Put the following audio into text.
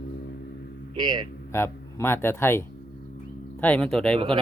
เจ้ ครับ มาแต่ไทย ไทยมันตัวใดบ่